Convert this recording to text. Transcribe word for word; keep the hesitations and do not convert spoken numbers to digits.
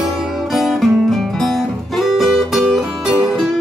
(no speech)